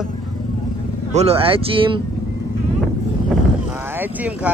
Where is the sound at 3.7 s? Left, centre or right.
Centre.